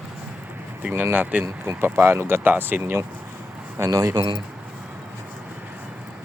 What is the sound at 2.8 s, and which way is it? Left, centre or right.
Speech, right.